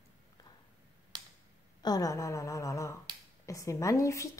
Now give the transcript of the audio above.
Oh là là là là là là, c'est magnifique.